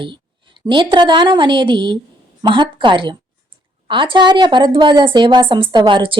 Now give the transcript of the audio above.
నేత్రదానం అనేది మహత్కార్యం. ఆచార్య భరద్వాజ సేవా సంస్థ వారు.